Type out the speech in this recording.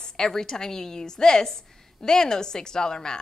every time you use this than those $6 masks.